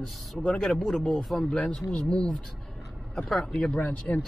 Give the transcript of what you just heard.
We're gonna get a Buddha bowl from Blenz, who's moved apparently a branch into